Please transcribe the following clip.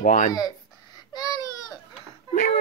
1. Nanny.